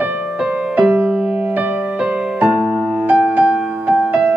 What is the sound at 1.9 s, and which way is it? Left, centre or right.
Music, right.